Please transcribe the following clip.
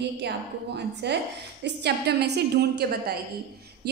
कि आपको वो आंसर इस चैप्टर में से ढूंढ के बताएगी।